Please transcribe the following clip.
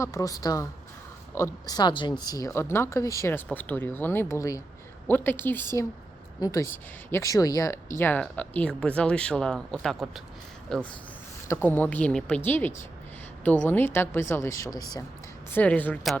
Просто саджанці однакові, ще раз повторюю, вони були от такі всі. Ну, тобто, якщо я їх би залишила отак от в такому об'ємі P9, то вони так би залишилися. Це результат.